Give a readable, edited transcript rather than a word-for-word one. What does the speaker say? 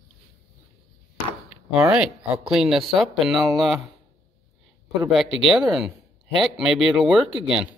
All right, I'll clean this up and I'll put it back together, and heck, maybe it'll work again.